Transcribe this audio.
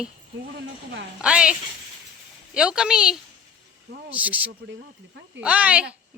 उघडू नको बाळा. अय, येऊ का मी? हो, ते कपडे घातले पाहिजे. अय.